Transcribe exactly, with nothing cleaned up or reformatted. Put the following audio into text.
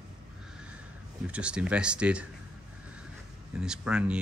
We've just invested in this brand new